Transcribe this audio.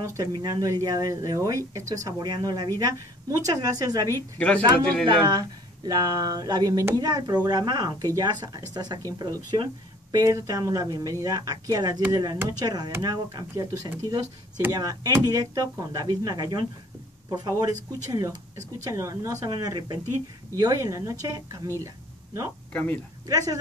Terminando el día de hoy. Esto es Saboreando la Vida. Muchas gracias, David. Gracias a ti, Lilian. La bienvenida al programa, aunque ya estás aquí en producción, pero te damos la bienvenida aquí a las 10 de la noche, Radio Anáhuac, amplía tus sentidos. Se llama En Directo con David Magallón. Por favor, escúchenlo, escúchenlo, no se van a arrepentir. Y hoy en la noche, Camila, ¿no? Camila. Gracias.